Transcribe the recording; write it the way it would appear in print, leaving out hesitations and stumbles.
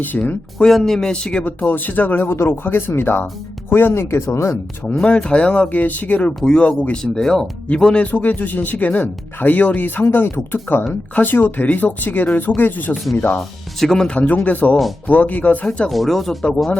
신 호야님의 시계부터 시작을 해보도록 하겠습니다. 호야님께서는 정말 다양하게 시계를 보유하고 계신데요. 이번에 소개해주신 시계는 다이얼이 상당히 독특한 카시오 대리석 시계를 소개해주셨습니다. 지금은 단종돼서 구하기가 살짝 어려워졌다고.